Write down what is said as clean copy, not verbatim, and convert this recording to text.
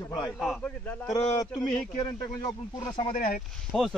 फळ आहे. तर तुम्ही ही केरन टेक्नॉलॉजी वापरून पूर्ण समाधानी आहेत? हो सर.